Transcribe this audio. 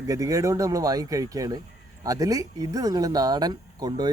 ഗതികേട് കൊണ്ട് നമ്മൾ വാങ്ങിക്കഴിക്കുകയാണ്. അതിൽ ഇത് നിങ്ങൾ നാടൻ കൊണ്ടുപോയി.